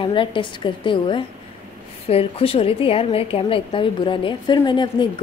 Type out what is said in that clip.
Camera test करते हुए फिर खुश हो रही थी, यार मेरा कैमरा इतना भी बुरा नहीं है। फिर मैंने अपने।